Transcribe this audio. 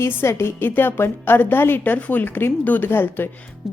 चीजसाठी इथे आपण अर्धा लिटर फुल क्रीम दूध घालतोय.